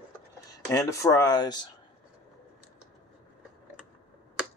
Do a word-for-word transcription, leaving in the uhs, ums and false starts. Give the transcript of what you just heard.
And the fries.